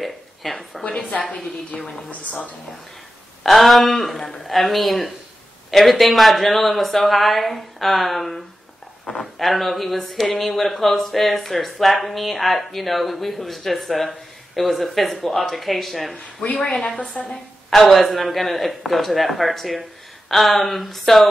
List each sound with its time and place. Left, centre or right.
0.0 s speech: centre
1.7 s a woman's voice: left
2.0 s a woman's voice: left
3.4 s a woman's voice: centre
17.1 s a woman's voice: left
17.6 s speech: centre